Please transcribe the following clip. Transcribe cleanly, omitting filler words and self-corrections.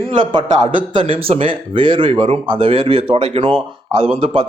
பட்ட அடுத்த நிமிஷமே வேர்வை வரும். அந்த வேர்வையை துடைக்கணும். அது வந்து.